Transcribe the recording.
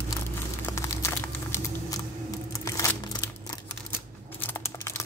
(no speech)